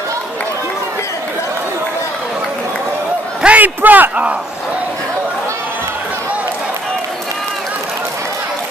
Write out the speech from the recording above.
Paintbrush! Oh.